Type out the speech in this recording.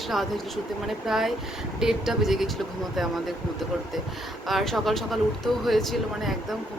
রাত হয়েছিল শুতে, মানে প্রায় 1:30 বেজে গেছিলো ঘুমোতে, আমাদের ঘুমোতে করতে। আর সকাল সকাল উঠতেও হয়েছিল, মানে একদম।